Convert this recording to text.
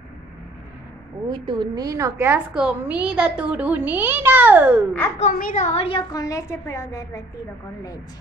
Uy, Turunino, ¿qué has comido, Turunino? Ha comido Oreo con leche, pero derretido con leche.